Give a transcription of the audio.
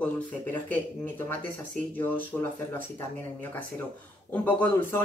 Dulce, pero es que mi tomate es así, yo suelo hacerlo así también, el mío casero, un poco dulzón.